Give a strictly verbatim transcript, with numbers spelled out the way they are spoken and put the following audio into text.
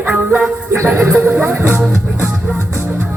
All love, you better to the black hole.